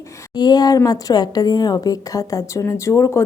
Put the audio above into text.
বিয়ে আর মাত্র একটা দিনের অপেক্ষা, তার জন্য জোর।